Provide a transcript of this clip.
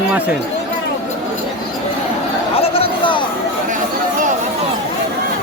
মাসের।